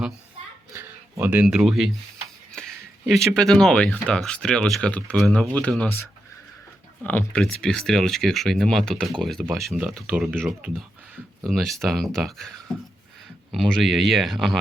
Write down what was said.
Один, другий. І вчепити новий. Так, стрілочка тут повинна бути у нас. А, в принципі, стрілочки, якщо і нема, то такої, бачимо, да, тут рубіжок туди. Значить, ставимо так. Може є. Є, ага.